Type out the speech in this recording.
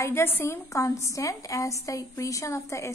By the same constant as the equation of the